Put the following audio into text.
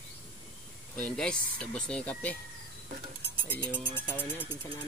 So yun guys, tapos na yung kape. Ay, yung asawa niya, pinsan namin.